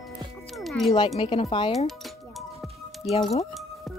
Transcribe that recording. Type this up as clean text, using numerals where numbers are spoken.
You like making a fire? Yeah. Yeah, what?